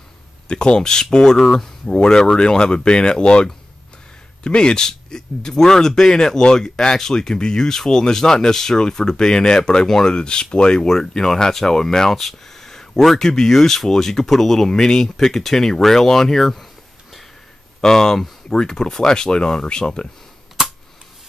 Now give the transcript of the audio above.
They call them sporter or whatever. They don't have a bayonet lug. To me, it's where the bayonet lug actually can be useful, and it's not necessarily for the bayonet, but I wanted to display what it, you know, that's how it mounts. Where it could be useful is you could put a little mini Picatinny rail on here, where you could put a flashlight on it or something.